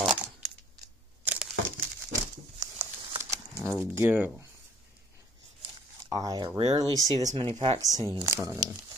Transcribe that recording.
There we go. I rarely see this many packs sitting in front of me.